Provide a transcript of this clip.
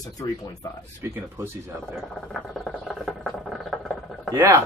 A 3.5. Speaking of pussies out there. Yeah.